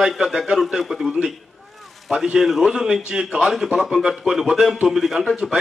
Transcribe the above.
ఇక్కడ దగ్గర ఉంటే కొద్దిగా ఉంది. 15 రోజుల నుంచి కాలికి బలపం కట్టుకొని ఉదయం 9 గంటల నుంచి.